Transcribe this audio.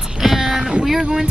And we are going